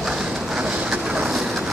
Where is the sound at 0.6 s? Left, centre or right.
Centre.